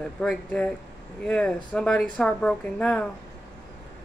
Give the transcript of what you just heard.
Break deck. Yeah, somebody's heartbroken now.